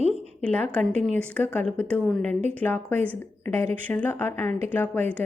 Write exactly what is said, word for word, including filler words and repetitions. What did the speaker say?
ఇలా కంటిన్యూస్గా కలుపుతూ ఉండండి, క్లాక్ వైజ్ డైరెక్షన్లో are anti clock wise.